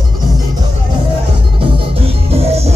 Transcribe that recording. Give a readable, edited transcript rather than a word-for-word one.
(no speech)